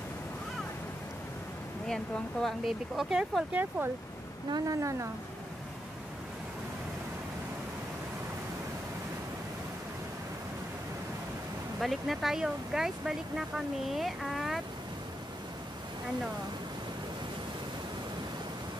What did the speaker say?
Ayan, tuwang-tuwa ang baby ko. Oh, careful, careful. No, no, no, no. Balik na tayo. Guys, balik na kami at ano,